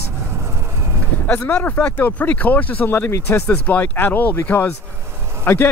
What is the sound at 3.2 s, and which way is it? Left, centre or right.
Speech, left.